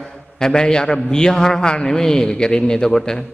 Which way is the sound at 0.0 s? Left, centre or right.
Centre.